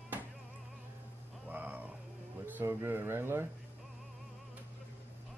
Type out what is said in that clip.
Wow, looks so good, right, Lloyd?